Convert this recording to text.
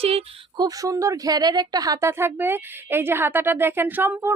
খুব সুন্দর ঘেরের একটা হাতা থাকবে। এই যে হাতাটা দেখেন, সম্পূর্ণ।